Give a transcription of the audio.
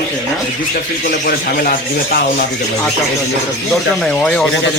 Disturb feel করলে পরে ঝামেলা দিবে, তাও না দিতে পারে। আচ্ছা আচ্ছা আচ্ছা, দরকার নাই, ওই ওর মতো।